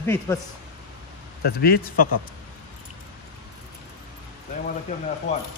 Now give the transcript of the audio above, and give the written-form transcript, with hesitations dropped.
تثبيت بس، تثبيت فقط زي ما ذكرنا يا اخوان.